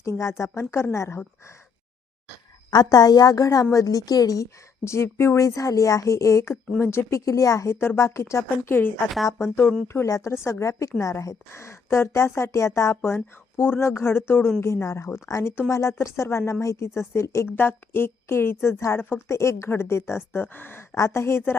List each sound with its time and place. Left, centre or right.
0.2 s a woman's voice: left
2.6 s a woman's voice: left
3.4 s a woman's voice: left
14.6 s a woman's voice: left
20.9 s a woman's voice: left